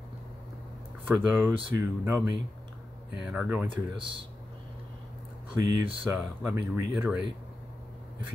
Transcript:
For those who know me and are going through this, please let me reiterate, if